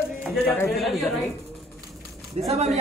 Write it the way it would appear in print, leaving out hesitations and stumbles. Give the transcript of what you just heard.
Disha ma'am.